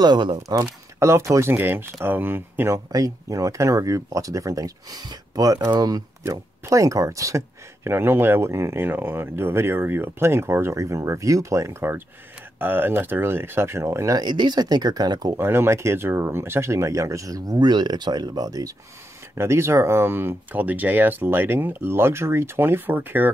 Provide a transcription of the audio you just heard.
Hello, hello. I love toys and games. I kind of review lots of different things, but playing cards. Normally I wouldn't do a video review of playing cards or even review playing cards, unless they're really exceptional. And these I think are kind of cool. I know my kids are, especially my youngest, is really excited about these. Now these are called the JS Lighting Luxury 24 karat.